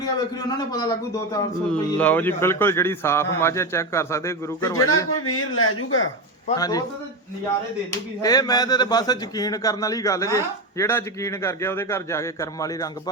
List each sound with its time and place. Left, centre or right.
0.0 s speech: centre
5.1 s speech: left
6.6 s speech: centre
7.9 s speech: centre